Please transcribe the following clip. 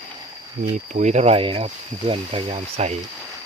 มีปุ๋ยเท่าไหร่นะครับ เพื่อนพยายามใส่